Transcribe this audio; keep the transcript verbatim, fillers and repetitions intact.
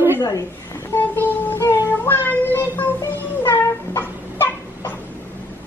Sorry, sorry. Finger, one little finger. Tap, tap, tap.